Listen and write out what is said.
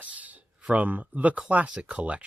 From the Classic Collection.